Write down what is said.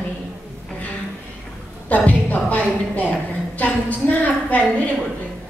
นะคะ แต่เพลงต่อไปมันแบบนะจำหน้าแฟนได้หมดเลย